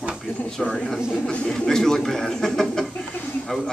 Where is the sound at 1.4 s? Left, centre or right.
Centre.